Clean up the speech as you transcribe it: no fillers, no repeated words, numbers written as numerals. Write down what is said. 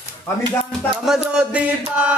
আমি জানতাম যদি।